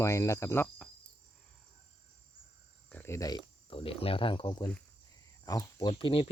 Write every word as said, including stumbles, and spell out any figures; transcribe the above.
น่อยนะครับเนาะ ก็เลยได้ตัวเลขแนวทางของเพิ่น เอาโปรดพินิจ